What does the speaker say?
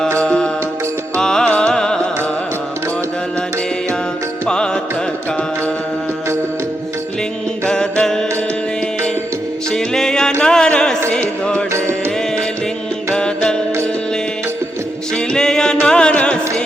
ಆ ಮೊದಲನೆಯ ಪಾತಕ. ಲಿಂಗದಲ್ಲಿ ಶಿಲೆಯ ನರಸಿದೊಡೆ, ಲಿಂಗದಲ್ಲಿ ಶಿಲೆಯ ನರಸಿ.